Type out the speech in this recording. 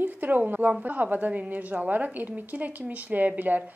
Elektr olunan lampa havadan enerji alaraq 22 ilə kimi işləyə bilər.